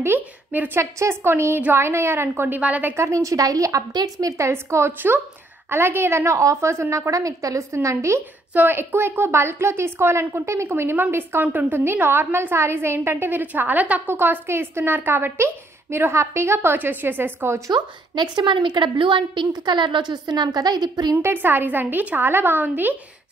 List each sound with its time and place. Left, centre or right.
0.0 s a sound: right
0.7 s a woman's voice: right
2.9 s a woman's voice: right
4.3 s a woman's voice: right
8.5 s a woman's voice: right
17.6 s a woman's voice: right
21.2 s a woman's voice: right